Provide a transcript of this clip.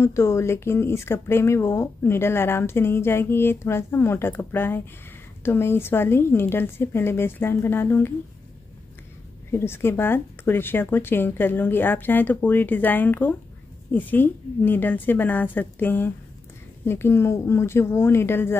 तो लेकिन इस कपड़े में वो नीडल आराम से नहीं जाएगी, ये थोड़ा सा मोटा कपड़ा है। तो मैं इस वाली नीडल से पहले बेसलाइन बना लूँगी, फिर उसके बाद क्रोशिया को चेंज कर लूँगी। आप चाहें तो पूरी डिज़ाइन को इसी नीडल से बना सकते हैं, लेकिन मुझे वो नीडल।